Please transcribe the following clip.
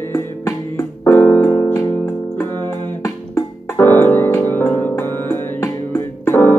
Baby, don't you cry. Daddy's gonna buy you a